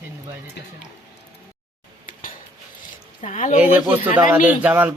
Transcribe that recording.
এই যে প্রস্তুত আমাদের জামাল।